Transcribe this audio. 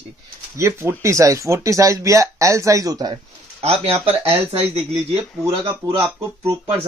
ये 40 size, 40 size भी है, एल साइज होता है। आप यहाँ पर एल साइज देख लीजिए, पूरा का पूरा आपको प्रॉपर।